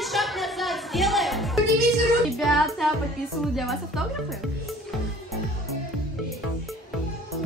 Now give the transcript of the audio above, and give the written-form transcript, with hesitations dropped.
Шаг назад сделаем. Поднимите руки. Ребята, подписываю для вас автографы.